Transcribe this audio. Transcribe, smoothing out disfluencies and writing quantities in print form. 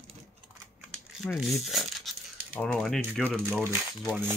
I need that. Oh no, I need Gilded Lotus is what I need.